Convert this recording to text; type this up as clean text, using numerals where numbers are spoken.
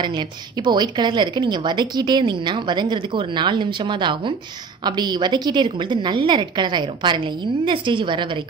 பாருங்களேன், இப்போ ஒயிட் கலரில் இருக்குது. நீங்கள் வதக்கிட்டே இருந்தீங்கன்னா வதங்குறதுக்கு ஒரு 4 நிமிஷமாக தான் ஆகும். அப்படி வதக்கிட்டே இருக்கும்பொழுது நல்ல ரெட் கலர் ஆயிரும். பாருங்களேன், இந்த ஸ்டேஜ் வர வரைக்கும்.